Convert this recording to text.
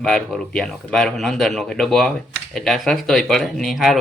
1200 રૂપિયાનો કે 1200 અંદરનો કે ડબ્બો આવે, એટલે આ સસ્તોય પડે ને સારો.